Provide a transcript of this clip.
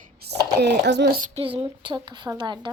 O zaman sürprizimi kafalardan.